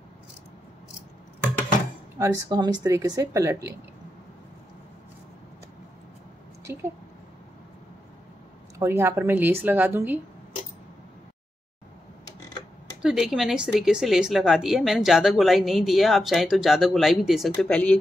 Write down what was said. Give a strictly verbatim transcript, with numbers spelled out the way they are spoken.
और इसको हम इस तरीके से पलट लेंगे, ठीक है। और यहाँ पर मैं लेस लगा दूंगी। तो देखिए मैंने इस तरीके से लेस लगा दी है। मैंने ज़्यादा गोलाई नहीं दी है, आप चाहें तो ज़्यादा गोलाई भी दे सकते हो। पहले ये।